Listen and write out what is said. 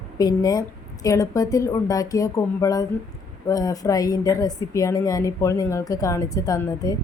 പിന്നെ എളുപ്പത്തിൽ ഉണ്ടാക്കിയ കുമ്പളം ഫ്രൈയിന്റെ റെസിപ്പിയാണ് ഞാനിപ്പോൾ നിങ്ങൾക്ക് കാണിച്ചു തന്നത്.